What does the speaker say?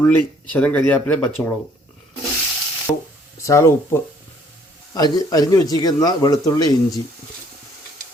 ഉള്ളി, ശരം കരിയാപ്പില, പച്ചമുളക്, ശകലം ഉപ്പ്, അരിഞ്ഞു വെച്ചിരിക്കുന്ന വെളുത്തുള്ളി, ഇഞ്ചി.